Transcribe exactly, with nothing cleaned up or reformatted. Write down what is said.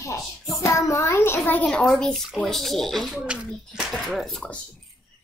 Okay, so mine is like an Orbeez squishy. It's really squishy.